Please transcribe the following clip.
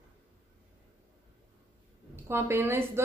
Com apenas